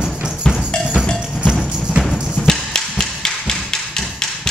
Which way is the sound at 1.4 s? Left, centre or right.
Centre.